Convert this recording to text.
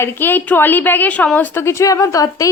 আর কি। এই ট্রলি ব্যাগে সমস্ত কিছু আমার তত্ত্বেই।